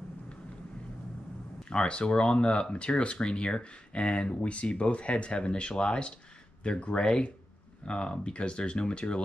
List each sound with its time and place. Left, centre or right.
1.6 s speech: left